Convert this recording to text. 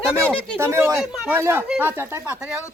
તમે ઓય લ્યો, આ ચટાઈ પાથરી આલો.